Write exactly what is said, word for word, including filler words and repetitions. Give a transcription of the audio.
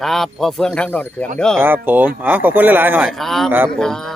ครับพอเฟืองทางดอนเขืองเด้อ ครับผมเอาขอบคุณหลายๆหน่อย ครับ ครับผม